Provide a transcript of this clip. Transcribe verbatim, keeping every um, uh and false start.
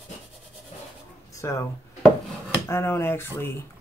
So I don't actually